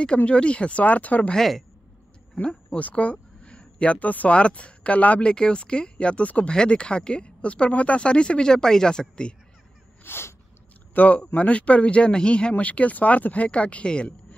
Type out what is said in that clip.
कमजोरी है, स्वार्थ और भय, है ना। उसको या तो स्वार्थ का लाभ लेके उसके, या तो उसको भय दिखा के उस पर बहुत आसानी से विजय पाई जा सकती है। तो मनुष्य पर विजय नहीं है मुश्किल, स्वार्थ भय का खेल।